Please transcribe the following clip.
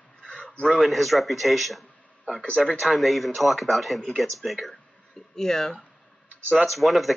ruin his reputation, because every time they even talk about him, he gets bigger. Yeah. So that's one of the